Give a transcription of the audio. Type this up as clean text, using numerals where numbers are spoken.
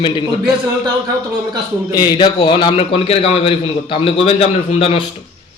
Maintain করতে। BSNL tower খারাপ, তখন আমরা কাজ করব। এইটা কোন আপনি কোন কের গামে বাড়ি ফোন করতে, আপনি কইবেন যে আপনার ফোনটা নষ্ট।